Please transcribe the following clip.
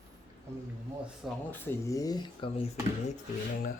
ก็มีอยู่ทั้งหมดสองสี ก็มีสีนี้อีกสีหนึ่งนะ